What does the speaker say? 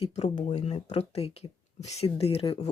Пробоїни, протеки, всі дири в